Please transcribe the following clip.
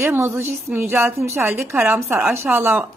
Mazoşizmin yüceltilmiş halde karamsar,